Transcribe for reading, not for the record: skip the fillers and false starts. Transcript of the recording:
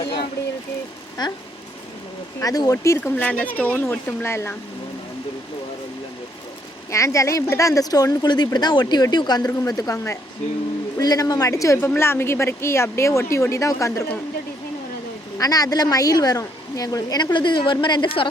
அப்படி இருக்கு? ஆ, அது ஒட்டி இருக்கும்ல, அந்த ஸ்டோன் ஒட்டும்ல எல்லாம். என் சேலையும் இப்படி தான் அந்த ஸ்டோன் குழுது இப்படி தான் ஒட்டி ஒட்டி உட்காந்துருக்கும் பார்த்துக்கோங்க. உள்ள நம்ம மடிச்சு வைப்போம்ல, அமுகி பறக்கி அப்படியே ஒட்டி ஒட்டி தான் உட்காந்துருக்கும். இந்த டிசைன் வராதோ இப்படி? ஆனால் அதில் மயில் வரும். எனக்குள்ளது ஒரு மாதிரி அந்த சொர.